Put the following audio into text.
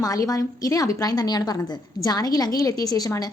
മാല്യവാനും ഇതേ അഭിപ്രായം തന്നെയാണ് പറഞ്ഞത്. ജാനകി ലങ്കയിലെത്തിയ ശേഷമാണ്